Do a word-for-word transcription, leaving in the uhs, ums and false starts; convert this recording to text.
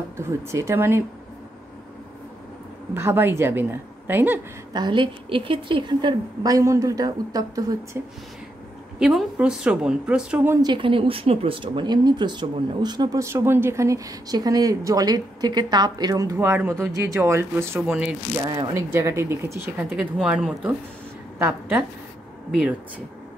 হচ্ছে, এটা মানে ভাবাই যাবে না, তাই না? তাহলে এক্ষেত্রে এখানকার বায়ুমণ্ডলটা উত্তপ্ত হচ্ছে। এবং প্রস্রবণ, প্রস্রবণ যেখানে উষ্ণ প্রস্রবণ, এমনি প্রস্রবণ না, উষ্ণ প্রস্রবণ যেখানে, সেখানে জলের থেকে তাপ এরকম ধোঁয়ার মতো, যে জল প্রস্রবণের অনেক জায়গাতেই দেখেছি সেখান থেকে ধোঁয়ার মতো তাপটা বেরোচ্ছে।